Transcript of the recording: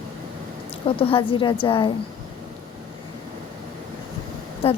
কত হাজিরা যায়।